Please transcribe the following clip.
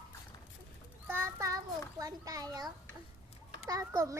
ตาบอกวันตายแล้ว ตากบ